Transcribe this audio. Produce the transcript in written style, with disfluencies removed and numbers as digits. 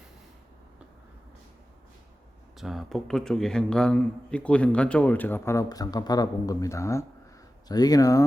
자, 복도 쪽에 현관, 입구 현관 쪽을 제가 잠깐 바라본 겁니다. 자, 여기는